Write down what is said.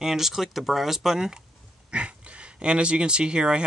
And just click the browse button. And as you can see here, I